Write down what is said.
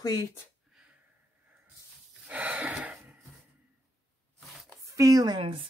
Feelings.